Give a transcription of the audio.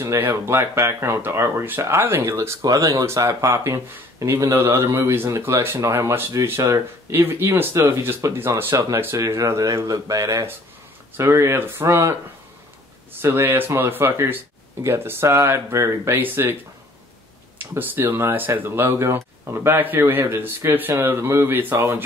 And they have a black background with the artwork. I think it looks cool. I think it looks eye-popping. And even though the other movies in the collection don't have much to do with each other, even still, if you just put these on the shelf next to each other, they would look badass. So here you have the front, silly ass motherfuckers. You got the side, very basic, but still nice, has the logo. On the back here, we have the description of the movie. It's all in